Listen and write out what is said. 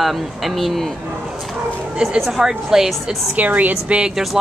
I mean, it's a hard place. It's scary. It's big. There's